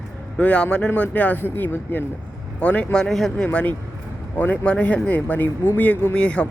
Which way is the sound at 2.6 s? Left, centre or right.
Left.